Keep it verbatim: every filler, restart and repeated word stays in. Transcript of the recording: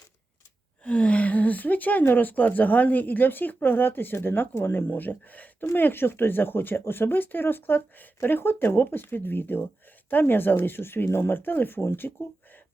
Звичайно, розклад загальний і для всіх програтись одинаково не може. Тому, якщо хтось захоче особистий розклад, переходьте в опис під відео. Там я залишу свій номер телефончику.